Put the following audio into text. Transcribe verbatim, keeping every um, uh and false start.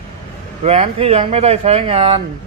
แหวนที่ยังไม่ได้ใช้งาน